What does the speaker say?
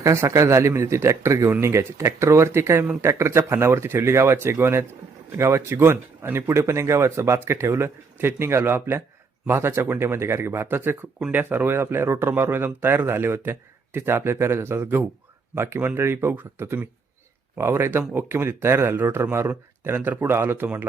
सकाळ सकाळ झाली म्हणजे ते ट्रॅक्टर घेऊन निघायचे. ट्रॅक्टरवरती काय मग ट्रॅक्टरच्या फणावरती ठेवली गावाची गोण्यात गावाची गोण आणि पुढे पण एक गावाचं बाचकं ठेवलं. थेट निघालो आपल्या भाताच्या कुंड्यामध्ये, कारण की भाताच्या कुंड्या सर्व आपल्या रोटर मारून एकदम तयार झाले होत्या. तिथे आपल्या पेरायचा गहू. बाकी मंडळी पाहू शकता तुम्ही, वावर एकदम ओकेमध्ये तयार झालं रोटर मारून. त्यानंतर पुढं आलो तो म्हटलं.